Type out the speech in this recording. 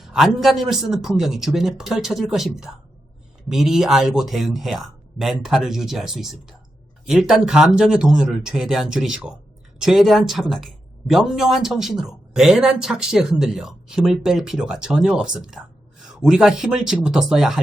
안간힘을 쓰는 풍경이 주변에 펼쳐질 것입니다. 미리 알고 대응해야 멘탈을 유지할 수 있습니다. 일단 감정의 동요를 최대한 줄이시고 최대한 차분하게 명료한 정신으로 괜한 착시에 흔들려 힘을 뺄 필요가 전혀 없습니다. 우리가 힘을 지금부터 써야 할